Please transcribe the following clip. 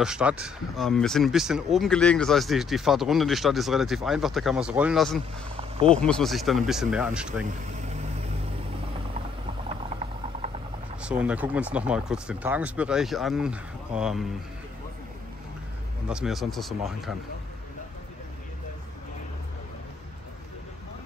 Stadt. Wir sind ein bisschen oben gelegen, das heißt, die Fahrt runter in die Stadt ist relativ einfach, da kann man es rollen lassen. Hoch muss man sich dann ein bisschen mehr anstrengen. So, und dann gucken wir uns noch mal kurz den Tagungsbereich an und was man hier sonst noch so machen kann.